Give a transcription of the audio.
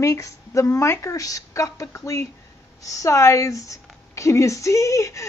Makes the microscopically sized, can you see?